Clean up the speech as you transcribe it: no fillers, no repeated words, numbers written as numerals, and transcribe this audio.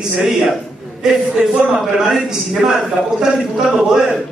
15 días. Es de forma permanente y sistemática, porque están disputando poder.